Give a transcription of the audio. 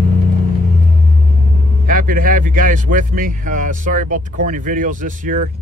Happy to have you guys with me. Sorry about the corny videos this year.